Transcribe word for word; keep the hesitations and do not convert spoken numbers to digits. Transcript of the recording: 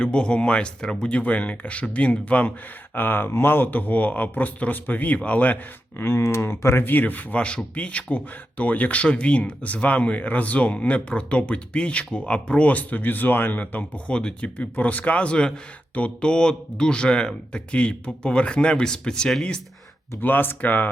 Любого майстра, будівельника, щоб він вам а, мало того а, просто розповів, але м, перевірив вашу пічку, то якщо він з вами разом не протопить пічку, а просто візуально там походить і порозказує, то то дуже такий поверхневий спеціаліст. Будь ласка.